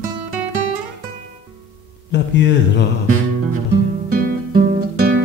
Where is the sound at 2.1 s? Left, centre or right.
Left.